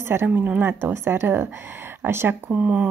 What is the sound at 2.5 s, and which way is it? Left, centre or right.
Speech, right.